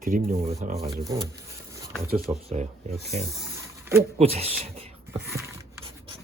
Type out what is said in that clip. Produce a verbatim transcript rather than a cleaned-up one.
드립용으로 사놔가지고 어쩔 수 없어요. 이렇게 꼭 꽂아주셔야 돼요.